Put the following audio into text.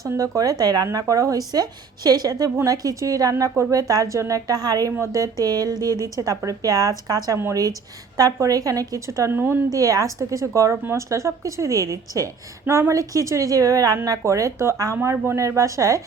পছন্দ করে, তাই রান্না করা হয়েছে। সেই সাথে ভুনা খিচুড়ি রান্না করবে, তার জন্য একটা হাঁড়ির মধ্যে তেল দিয়ে দিচ্ছে, তারপরে পেঁয়াজ, কাঁচামরিচ, তারপরে এখানে কিছুটা নুন দিয়ে আস্ত কিছু গরম মশলা সব কিছুই দিয়ে দিচ্ছে। নর্মালি খিচুড়ি যেভাবে রান্না করে, তো আমার বোনের বাসায়।